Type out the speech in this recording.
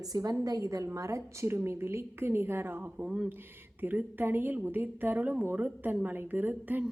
சிவந்த இதழ் மரச்சிறுமி விழிக்கு நிகராகும். திருத்தணியில் உதித்தருளும் ஒருத்தன் மலை விருத்தன்.